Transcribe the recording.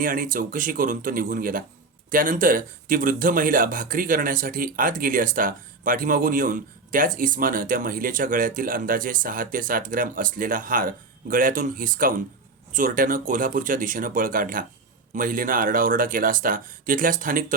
आणि चौकशी करून तो निघून गेला. त्यानंतर ती वृद्ध महिला भाकरी करण्यासाठी आत गेली असता पाठीमागून येऊन त्याच इस्मानं त्या महिलेच्या गळ्यातील अंदाजे 6 ते 7 ग्रॅम असलेला हार गळ्यातून हिसकावून चोरट्यानं कोल्हापूरच्या दिशेनं पळ काढला. महिलेनं आरडाओरडा केला असता तिथल्या स्थानिक.